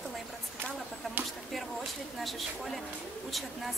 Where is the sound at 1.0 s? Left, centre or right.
Centre.